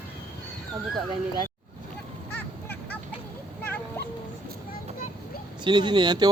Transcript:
Kau buka ni, guys. Sini, sini, nanti.